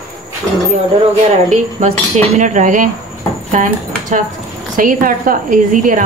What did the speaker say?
ये ऑर्डर हो गया रेडी, बस 6 मिनट रह गए। टाइम अच्छा सही था, ईजीली आराम।